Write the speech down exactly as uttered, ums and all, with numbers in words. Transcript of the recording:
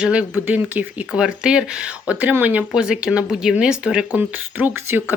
Жилих будинків і квартир, отримання позики на будівництво, реконструкцію,